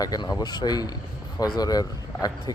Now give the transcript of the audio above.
থাকেন অবশ্যই ফজরের আগ থেকে।